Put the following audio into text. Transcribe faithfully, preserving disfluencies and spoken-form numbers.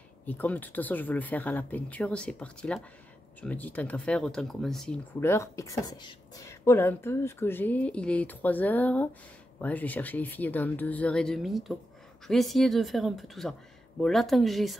Et comme de toute façon, je veux le faire à la peinture, ces parties-là, je me dis, tant qu'à faire, autant commencer une couleur et que ça sèche. Voilà un peu ce que j'ai. Il est trois heures. Ouais, je vais chercher les filles dans deux heures trente. Donc, je vais essayer de faire un peu tout ça. Bon, là, tant que j'ai ça,